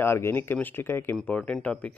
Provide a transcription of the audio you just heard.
Organic chemistry का एक important topic.